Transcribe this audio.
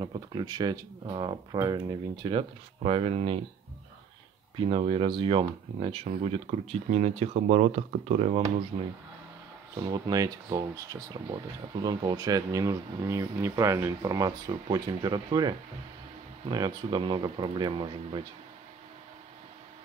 Подключать правильный вентилятор в правильный пиновый разъем, иначе он будет крутить не на тех оборотах, которые вам нужны. Он вот на этих должен сейчас работать, а тут он получает неправильную информацию по температуре, ну и отсюда много проблем может быть.